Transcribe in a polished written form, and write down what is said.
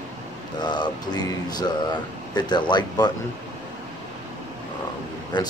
Please hit that like button and